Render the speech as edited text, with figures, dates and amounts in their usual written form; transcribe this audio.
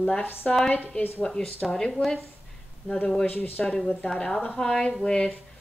Left side is what you started with. In other words, you started with that aldehyde with